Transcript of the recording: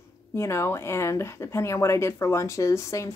You know, and depending on what I did for lunches, same